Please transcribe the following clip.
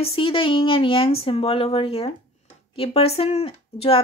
See the yin and yang symbol over here. ये person जो।